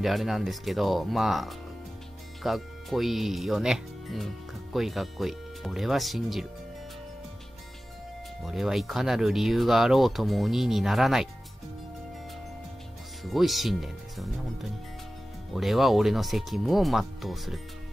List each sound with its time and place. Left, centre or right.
0.0 s speech: centre
8.5 s speech: centre
13.2 s speech: centre